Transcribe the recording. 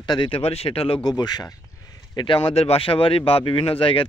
দিতে পারি, সেটা হলো গোবর সার। এটা আমাদের বাসাবাড়ি বা বিভিন্ন জায়গা।